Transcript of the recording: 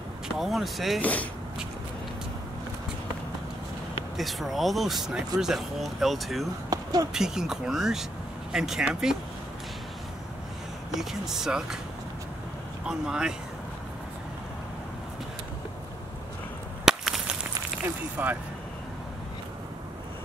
All I want to say is for all those snipers that hold L2, peeking corners and camping, you can suck on my MP5.